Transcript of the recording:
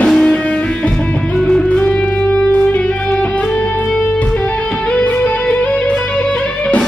(no speech)